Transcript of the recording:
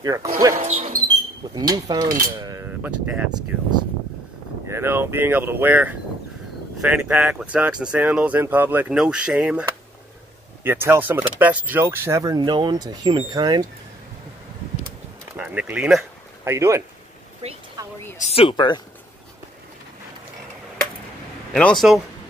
You're equipped with a newfound bunch of dad skills. You know, being able to wear a fanny pack with socks and sandals in public, no shame. You tell some of the best jokes ever known to humankind. Not Nicolina. How you doing? Great, how are you? Super. And also,